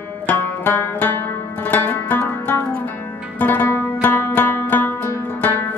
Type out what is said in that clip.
(no speech)